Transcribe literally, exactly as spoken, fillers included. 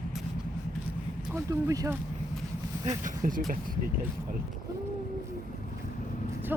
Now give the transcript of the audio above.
아, 눈부셔. 같이 얘기하지 말라.